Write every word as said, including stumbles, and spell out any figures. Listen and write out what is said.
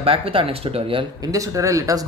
Back with our next tutorial. In this tutorial, let us